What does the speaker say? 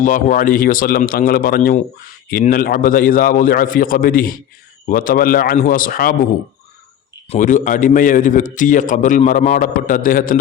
അലൈഹി വസല്ലം തങ്ങൾ പറഞ്ഞു, ഇന്നൽ അബ്ദ ഇദാ വുളിഅ ഫീ ഖബ്രിഹി വതവല്ല അൻഹു അസ്ഹാബുഹു. ഒരു അടിമയെ, ഒരു വ്യക്തിയെ ഖബറിൽ മറമാടപ്പെട്ട് അദ്ദേഹത്തിന്റെ